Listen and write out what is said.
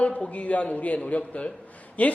보기 위한 우리의 노력들,